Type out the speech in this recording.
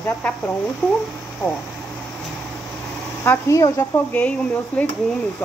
Já tá pronto, ó. Aqui eu já afoguei os meus legumes, ó.